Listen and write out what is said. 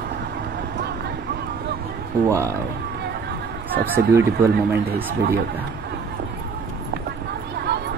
वाह, सबसे beautiful moment है इस वीडियो का।